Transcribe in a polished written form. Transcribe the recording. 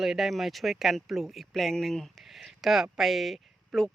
เลยได้มาช่วยกันปลูกอีกแปลงหนึ่ง ก็ไปปลูก